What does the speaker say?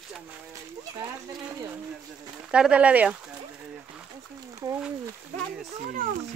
Tarde le dio. Tarde le dio. Sí.